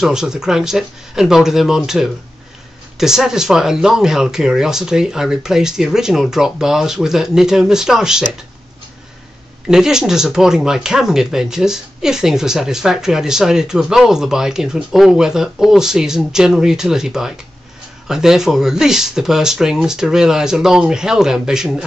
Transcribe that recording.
Source of the crankset and bolted them on too. To satisfy a long-held curiosity, I replaced the original drop bars with a Nitto Moustache set. In addition to supporting my camping adventures, if things were satisfactory, I decided to evolve the bike into an all-weather, all-season general utility bike. I therefore released the purse strings to realise a long-held ambition.